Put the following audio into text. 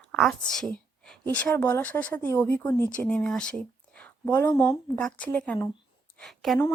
আসছে। ঈশার বলার সাথে সাথেই অভিকও নিচে নেমে আসে। বলো মম, ডাকছিলে কেন? কেন?